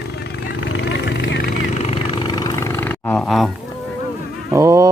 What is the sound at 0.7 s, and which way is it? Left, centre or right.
Vehicle, left.